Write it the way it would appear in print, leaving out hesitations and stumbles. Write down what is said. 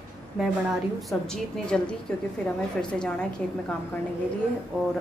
मैं बना रही हूँ सब्जी इतनी जल्दी क्योंकि फिर हमें फिर से जाना है खेत में काम करने के लिए। और